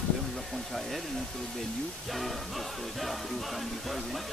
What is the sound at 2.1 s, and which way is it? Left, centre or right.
Music, centre.